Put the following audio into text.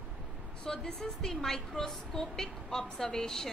So this is the microscopic observation.